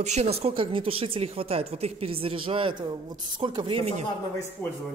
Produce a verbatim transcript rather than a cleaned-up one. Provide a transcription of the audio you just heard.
Вообще, насколько огнетушителей хватает? Вот их перезаряжают, вот сколько времени? Стационарного использования.